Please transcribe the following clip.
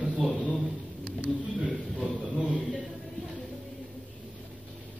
Сложно, ну супер просто, ну.